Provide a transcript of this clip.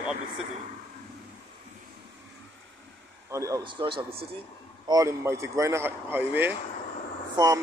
Of the city, on the outskirts of the city, all in Mighty Guyana Highway, farm.